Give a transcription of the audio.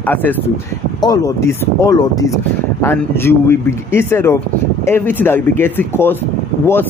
access to all of this, and you will be, instead of everything that you be getting cost what.